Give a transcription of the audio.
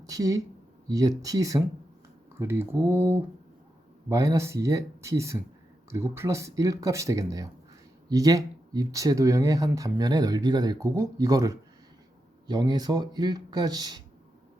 T 2의 T승 그리고 마이너스 2의 T승 그리고 플러스 1 값이 되겠네요. 이게 입체도형의 한 단면의 넓이가 될 거고 이거를 0에서 1까지.